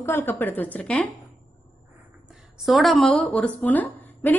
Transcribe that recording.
3/4 cup எடுத்து வச்சிருக்கேன். Soda மாவு 1 ஸ்பூனு,